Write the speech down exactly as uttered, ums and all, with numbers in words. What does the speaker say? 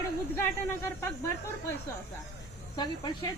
उद्घाटनां करपाक भरपूर पयसो आसा सगळी, पण शेत.